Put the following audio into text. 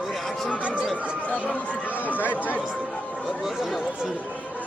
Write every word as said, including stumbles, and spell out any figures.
Action king sir.